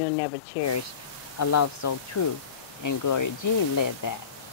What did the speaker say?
You'll Never Cherish a Love So True. And Gloria Jean led that.